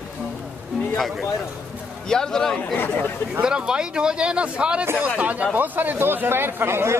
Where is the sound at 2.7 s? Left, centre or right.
Left.